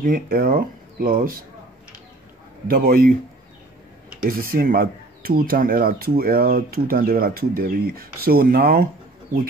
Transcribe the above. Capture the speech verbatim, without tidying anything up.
L plus W is the same as two times L at two L, two times W at two W. So now we